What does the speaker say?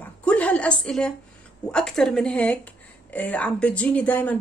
كل هالأسئلة وأكثر من هيك عم بتجيني دايما.